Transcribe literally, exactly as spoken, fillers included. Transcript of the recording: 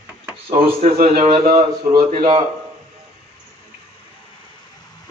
संस्थेचा ज्या वेळेला सुरुवातीला.